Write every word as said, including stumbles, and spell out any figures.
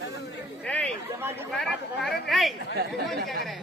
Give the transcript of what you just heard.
டேய், வர வர டேய், எங்க வந்து கேக்குற?